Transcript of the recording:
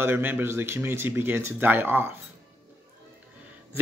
Other members of the community began to die off.